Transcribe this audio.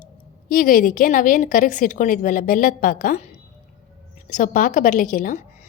ಈಗ ಇದಕ್ಕೆ ನಾವೇನು ಕರಗಿಸಿ ಇಟ್ಕೊಂಡಿದ್ವಲ್ಲ ಬೆಲ್ಲದ ಪಾಕ, ಸೊ ಪಾಕ ಬರಲಿಕ್ಕಿಲ್ಲ.